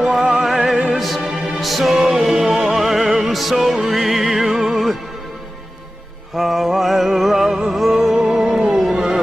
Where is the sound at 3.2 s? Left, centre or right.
Centre.